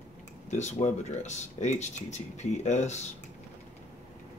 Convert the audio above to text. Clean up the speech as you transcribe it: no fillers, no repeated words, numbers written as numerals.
This web address, https.